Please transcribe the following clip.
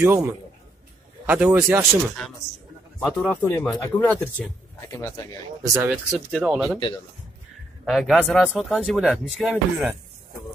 Yo'qmi? Ходовой si yaxshimi? Hammasi. Motor avto emas, akkumulyatorchi? Akkumulyator yangi. Zavod qilsa bittada oladimi? Bittada oladi. Gaz расход qancha bo'ladi? Necha kilometr yuradi?